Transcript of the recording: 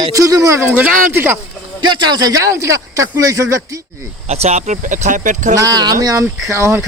শুধু মনে করো জান টিকা কে চাও জান টিকা ঠাকুর এইসব ব্যক্তি। আচ্ছা, আপনার খায় পেট খারাপ না, আমি এখন।